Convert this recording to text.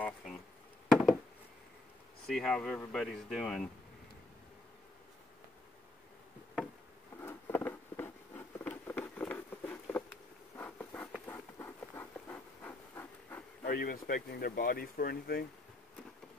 Off and see how everybody's doing. Are you inspecting their bodies for anything?